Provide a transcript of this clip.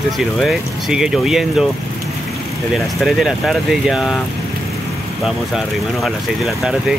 Siloé, sigue lloviendo desde las 3 de la tarde, ya vamos a arrimarnos a las 6 de la tarde.